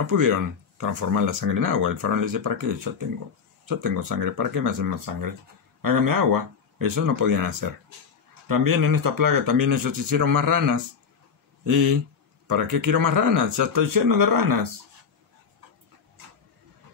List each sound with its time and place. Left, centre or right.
0.1 s speech: right